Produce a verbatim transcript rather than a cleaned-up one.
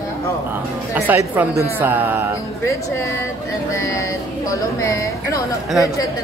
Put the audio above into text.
Ah, aside from dun sa Yung Bridget, and then Tolome. Ano, no, Ano? Bridget.